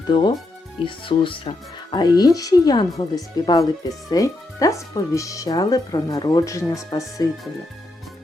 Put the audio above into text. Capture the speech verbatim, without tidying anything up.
До Ісуса, а інші янголи співали пісень та сповіщали про народження Спасителя.